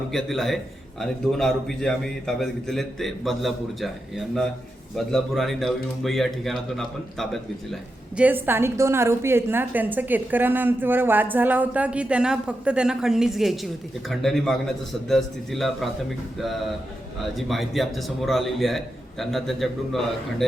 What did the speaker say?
तालुक्यातील आहे आणि दोन आरोपी जे आम्ही ताब्यात घेतलेले आहेत ते बदलापूरचे आहे. यांना बदलापूर आणि नवी मुंबई या ठिकाणातून आपण ताब्यात घेतलेलं आहे. जे स्थानिक दोन आरोपी आहेत ना, त्यांचं केतकरांवर वाद झाला होता की त्यांना फक्त त्यांना खंडणीच घ्यायची होती? ते खंडणी मागण्याचं सध्या स्थितीला प्राथमिक जी माहिती आमच्या समोर आलेली आहे, त्यांना त्यांच्याकडून खंडणी.